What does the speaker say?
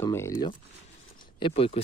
Meglio. E poi.